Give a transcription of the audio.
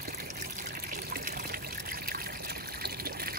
(no speech)